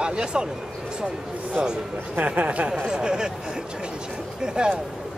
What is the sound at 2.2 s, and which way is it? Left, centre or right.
Speech, right.